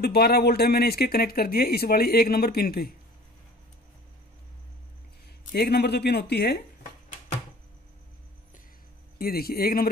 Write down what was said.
12 volt है, मैंने इसके कनेक्ट कर दिए इस वाली 1 नंबर पिन पे। 1 नंबर जो पिन होती है, ये देखिए 1 नंबर।